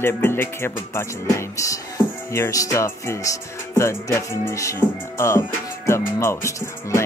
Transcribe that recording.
Really care about your lames. Your stuff is the definition of the most lame.